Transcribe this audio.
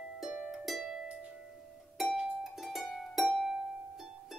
(no speech)